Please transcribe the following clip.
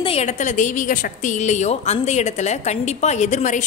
எந்த இடத்துல தெய்வீக சக்தி இல்லையோ அந்த இடத்துல கண்டிப்பா எதிர்மறை.